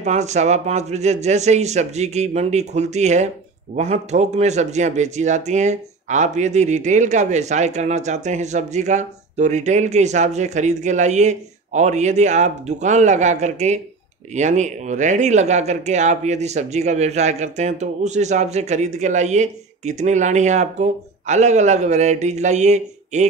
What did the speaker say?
5, 5:15 बजे जैसे ही सब्जी की मंडी खुलती है वहाँ थोक में सब्जियाँ बेची जाती हैं। आप यदि रिटेल का व्यवसाय करना चाहते हैं सब्जी का तो रिटेल के हिसाब से ख़रीद के लाइए, और यदि आप दुकान लगा करके यानी रेहड़ी लगा करके आप यदि सब्जी का व्यवसाय करते हैं तो उस हिसाब से ख़रीद के लाइए। कितनी लानी है आपको, अलग अलग वैरायटीज लाइए। एक।